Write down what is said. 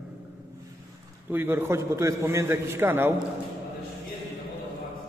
Tu Igor, chodź, bo tu jest pomiędzy jakiś kanał.